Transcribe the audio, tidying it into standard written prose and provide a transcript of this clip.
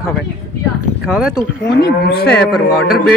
खावे। खावे तो कोनी, भूसे है पर ऑर्डर।